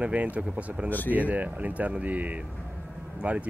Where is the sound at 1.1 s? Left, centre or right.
Right.